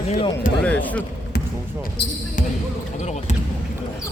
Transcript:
형 원래 슛 좋으셔. 다 들어가시는.